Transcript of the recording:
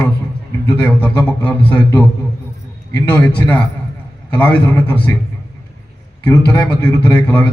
ನಿಮ್ಮ ಜೊತೆ ಒಂದು ಅರ್ಧ ಮುಕ್ಕಾಲು ದಿವಸ ಇದ್ದು ಇನ್ನೂ ಹೆಚ್ಚಿನ ಕಲಾವಿದರನ್ನು ಕರೆಸಿ ಕಿರುತೆರೆ ಮತ್ತು ಇರುತೆರೆ ಕಲಾವಿದ.